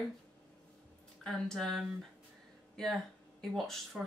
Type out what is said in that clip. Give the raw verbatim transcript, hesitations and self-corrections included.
And um, yeah, he watched for a